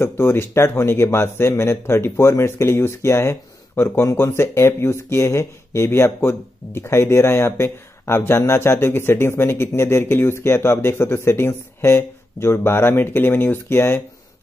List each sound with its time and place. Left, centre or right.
0.0 s speech: left